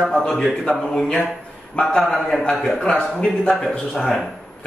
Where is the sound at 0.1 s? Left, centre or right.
Centre.